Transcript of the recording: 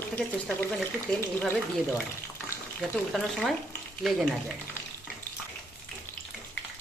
থেকে চেষ্টা করবেন একটু তেল এইভাবে দিয়ে দেওয়ার, যাতে উল্টানোর সময় লেগে না যায়।